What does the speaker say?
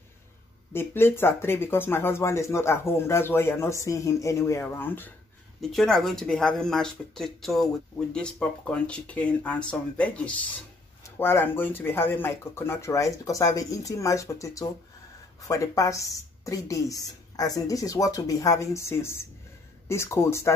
The plates are three because my husband is not at home. That's why you're not seeing him anywhere around. The children are going to be having mashed potato with this popcorn chicken and some veggies, while I'm going to be having my coconut rice because I've been eating mashed potato for the past 3 days. As in, this is what we'll be having since this cold started.